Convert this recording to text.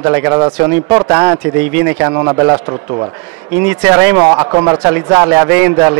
Delle gradazioni importanti, dei vini che hanno una bella struttura. Inizieremo a commercializzarli, a venderli.